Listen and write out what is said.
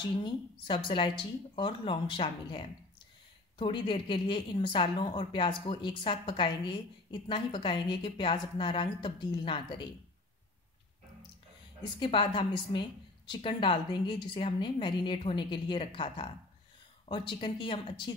चीनी, सब्ज़ इलायची और लौंग शामिल है। थोड़ी देर के लिए इन मसालों और प्याज को एक साथ पकाएंगे। इतना ही पकाएंगे कि प्याज अपना रंग तब्दील ना करे। इसके बाद हम इसमें चिकन डाल देंगे जिसे हमने मैरिनेट होने के लिए रखा था, और चिकन की हम अच्छी